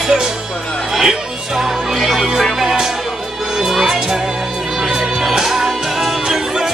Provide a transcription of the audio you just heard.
It was only a matter of time. I loved her.